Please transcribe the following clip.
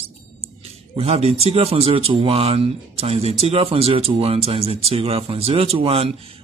We have the integral from 0 to 1 times the integral from 0 to 1 times the integral from 0 to 1.